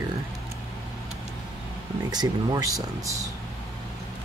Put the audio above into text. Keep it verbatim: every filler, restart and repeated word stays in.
That makes even more sense.